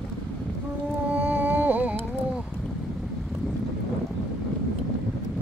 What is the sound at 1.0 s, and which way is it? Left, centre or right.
Music, right.